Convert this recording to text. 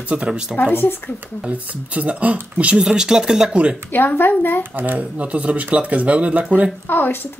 Co ty robisz z tą krową? Bawię się z krówką. Ale co zna... O, musimy zrobić klatkę dla kury. Ja mam wełnę. Ale no to zrobisz klatkę z wełny dla kury? O, jeszcze tu.